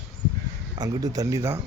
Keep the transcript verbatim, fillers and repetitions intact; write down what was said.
அங்கிட்டு தண்ணி தான்.